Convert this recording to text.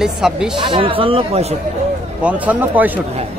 26 55 65। 55 65।